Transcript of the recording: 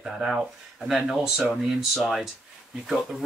That out. And then also on the inside, you've got the